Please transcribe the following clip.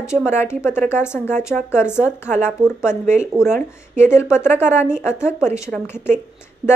राज्य मराठी पत्रकार संघाच्या कर्जत, खालापूर, पनवेल, उरण येथील पत्रकारांनी अथक परिश्रम घेतले.